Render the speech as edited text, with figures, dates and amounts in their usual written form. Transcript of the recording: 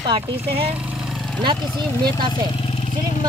Party से है, ना किसी नेता से, सिर्फ।